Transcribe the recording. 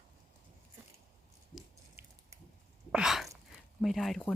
ไม่ได้ทุกคน